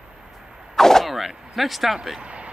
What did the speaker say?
All right, next topic.